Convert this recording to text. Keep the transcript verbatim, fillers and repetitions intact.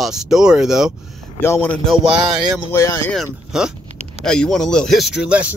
Story, though. Y'all wanna know why I am the way I am, huh? Hey, you want a little history lesson?